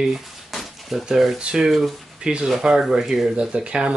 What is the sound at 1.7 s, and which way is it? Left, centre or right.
Speech, centre.